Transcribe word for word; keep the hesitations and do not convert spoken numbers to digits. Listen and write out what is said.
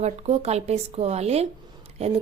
వరకు కలిపేసుకోవాలి. ఎందుకు?